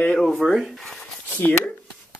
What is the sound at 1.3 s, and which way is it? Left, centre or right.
Speech, left.